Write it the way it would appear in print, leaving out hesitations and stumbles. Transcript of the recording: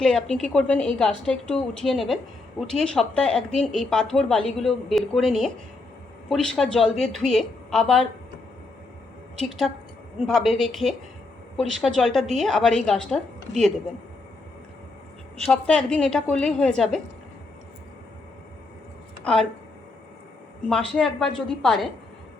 আপনি কী করবেন, এই গাছটা একটু উঠিয়ে নেবেন। উঠিয়ে সপ্তাহে একদিন এই পাথর বালিগুলো বের করে নিয়ে পরিষ্কার জল দিয়ে ধুয়ে আবার ঠিকঠাকভাবে রেখে পরিষ্কার জলটা দিয়ে আবার এই গাছটা দিয়ে দেবেন। সপ্তাহে একদিন এটা করলেই হয়ে যাবে। আর মাসে একবার যদি পারেন।